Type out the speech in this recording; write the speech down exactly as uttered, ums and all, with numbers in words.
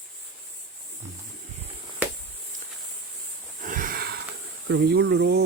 그럼 이걸로.